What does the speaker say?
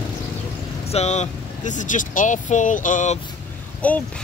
So this is just all full of old